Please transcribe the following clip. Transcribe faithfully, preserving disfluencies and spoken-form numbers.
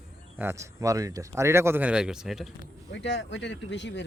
আচ্ছা, বারো লিটার। আর এটা কতখানি বাইর করছেন এটা? ওইটা ওইটার একটু বেশি বের।